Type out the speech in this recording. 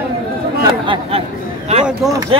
10।